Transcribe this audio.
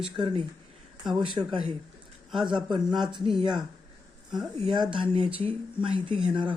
करणे आवश्यक आहे. आज आपण नाचणी या धान्याची माहिती घेणार आहोत.